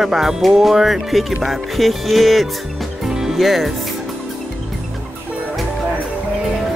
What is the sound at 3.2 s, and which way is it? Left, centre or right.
Music, centre.